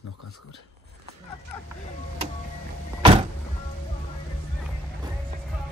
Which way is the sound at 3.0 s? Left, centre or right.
Centre.